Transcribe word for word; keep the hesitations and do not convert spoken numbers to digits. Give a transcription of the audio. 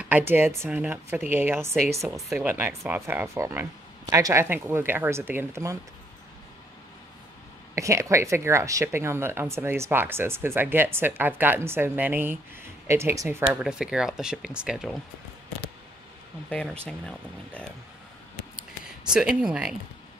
I did sign up for the A L C, so we'll see what next month have for me. Actually, I think we'll get hers at the end of the month. I can't quite figure out shipping on the on some of these boxes 'cause I get so I've gotten so many, it takes me forever to figure out the shipping schedule. My banner's hanging out the window. So anyway,